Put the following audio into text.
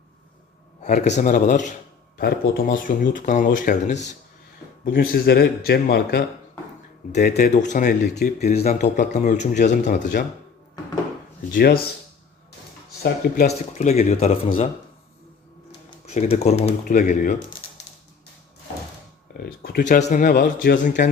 Herkese merhabalar. Perpa Otomasyon YouTube kanalına hoş geldiniz. Bugün sizlere Cem marka DT9052 prizden topraklama ölçüm cihazını tanıtacağım. Cihaz sert bir plastik kutuyla geliyor tarafınıza. Bu şekilde korumalı bir kutuyla geliyor. Kutu içerisinde ne var? Cihazın kendi